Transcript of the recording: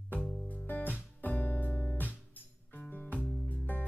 (no speech)